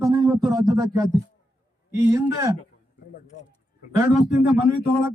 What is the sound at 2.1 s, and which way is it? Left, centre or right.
Speech, centre.